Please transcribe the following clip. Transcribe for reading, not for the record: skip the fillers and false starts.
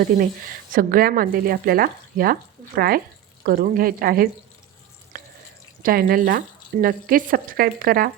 पद्धतीने सगळ्या मांदेली आपल्याला ह्या फ्राय करून घ्यायच्या आहेत. चॅनलला नक्कीच सबस्क्राईब करा.